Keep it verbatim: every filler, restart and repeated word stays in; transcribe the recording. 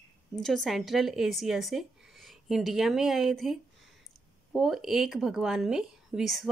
जो central Asia से India में आए थे। वो एक भगवान में विश्वास।